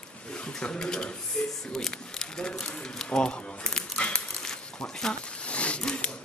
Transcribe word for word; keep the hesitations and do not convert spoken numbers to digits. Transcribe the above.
すごい。あ、怖い。